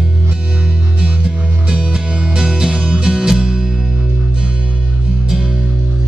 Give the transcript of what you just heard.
(no speech)